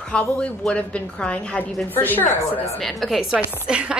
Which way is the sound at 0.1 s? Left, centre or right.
Centre.